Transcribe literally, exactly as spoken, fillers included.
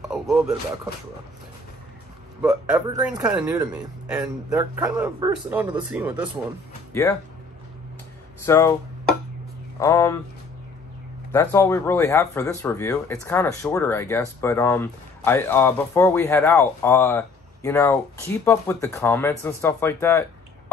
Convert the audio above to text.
A little bit about Cushwa. But Evergreen's kind of new to me, and they're kind of bursting onto the scene with this one. Yeah. So, um, that's all we really have for this review. It's kind of shorter, I guess, but, um, I, uh, before we head out, uh, you know, keep up with the comments and stuff like that.